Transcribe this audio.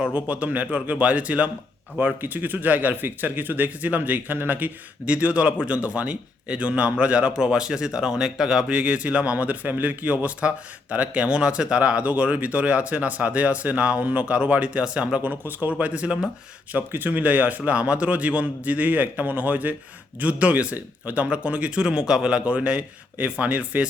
সর্বপ্রথম নেটওয়ার্কের বাইরে ছিলাম। আবার কিছু কিছু জায়গার পিকচার কিছু দেখেছিলাম যেখানে নাকি দ্বিতীয় তলা পর্যন্ত পানি। এই জন্য আমরা যারা প্রবাসী আছি তারা অনেকটা ঘাবড়িয়ে গিয়েছিলাম, আমাদের ফ্যামিলির কী অবস্থা, তারা কেমন আছে, তারা আদৌ ঘরের ভিতরে আছে না ছাদে আছে না অন্য কারো বাড়িতে আছে, আমরা কোনো খোঁজখবর পাইতেছিলাম না। সব কিছু মিলাই আসলে আমাদেরও জীবন যদি একটা মনে হয় যে যুদ্ধ গেছে, হয়তো আমরা কোনো কিছুর মোকাবেলা করি নাই এই পানির ফেস।